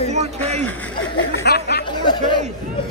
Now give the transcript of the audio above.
4K! 4K!